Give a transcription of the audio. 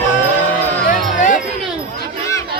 ยกที่หนึ่ง